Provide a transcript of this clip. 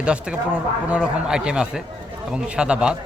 10 থেকে 15 রকম আইটেম আছে এবং সাদা ভাত।